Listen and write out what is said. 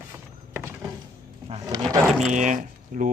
ตัวนี้ก็จะมีรู